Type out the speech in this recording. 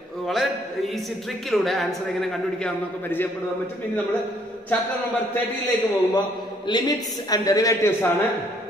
വളരെ easy ട്രിക്കിലൂടെ answer എങ്ങനെ കണ്ടുപിടിക്കാമെന്നൊക്കെ പരിചയപ്പെടുത്താൻ പറ്റും. ഇനി നമ്മൾ ചാപ്റ്റർ നമ്പർ 13-ലേക്ക് പോകുമ്പോൾ limits and derivatives ആണ്.